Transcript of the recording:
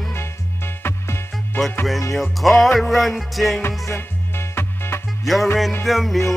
But when you call run things, you're in the music.